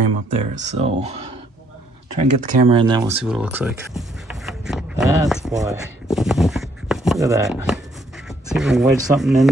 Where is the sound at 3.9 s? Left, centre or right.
Centre.